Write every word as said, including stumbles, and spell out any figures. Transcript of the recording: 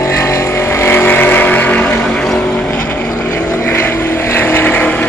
(no speech)